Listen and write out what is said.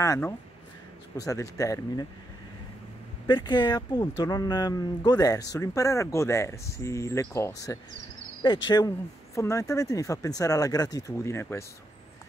Scusate il termine, perché appunto non goderselo, imparare a godersi le cose. Beh, fondamentalmente mi fa pensare alla gratitudine questo.